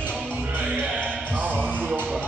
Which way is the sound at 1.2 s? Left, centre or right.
Right.